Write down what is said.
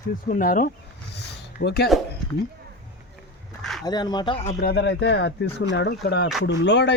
తీసుకున్నారు. ఓకే, అదే అనమాట. ఆ బ్రదర్ అయితే అది తీసుకున్నాడు. ఇక్కడ ఇప్పుడు లోడ్.